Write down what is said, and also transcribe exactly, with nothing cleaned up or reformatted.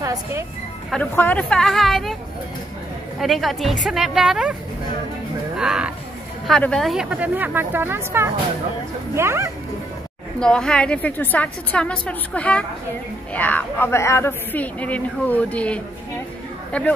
Faktisk ikke. Har du prøvet det før, Heidi? Er det, ikke, det er ikke så nemt, er det? Nej. Har du været her på den her McDonald's før? Ja. Nå, Heidi, fik du sagt til Thomas, hvad du skulle have? Ja, og hvor er du fin i din hoodie. Jeg blev.